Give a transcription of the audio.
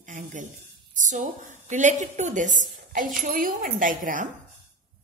Angle. So related to this, I'll show you one diagram.